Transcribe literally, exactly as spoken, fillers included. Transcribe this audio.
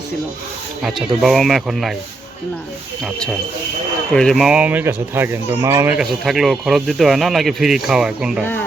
ছিল। আচ্ছা, তো বাবা মা এখন নাই? না। আচ্ছা, তো এই যে মামা মামির কাছে থাকেন, তো মামা মামির কাছে থাকলেও খরচ দিতে হয় না, নাকি ফ্রি খাওয়ায়, কোনটা? না।